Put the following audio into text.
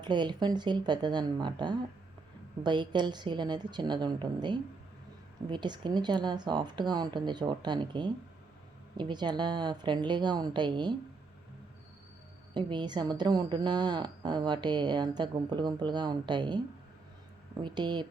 అట్లా elephant seal పెద్దదన్నమాట. బైకల్ seal అనేది చిన్నది ఉంటుంది. వీటి స్కిన్ చాలా సాఫ్ట్గా ఉంటుంది చూడటానికి. ఇవి చాలా ఫ్రెండ్లీగా ఉంటాయి. ఇవి సముద్రం ఒడ్డున వాటి అంతా గుంపులు గుంపులుగా ఉంటాయి. వీటి.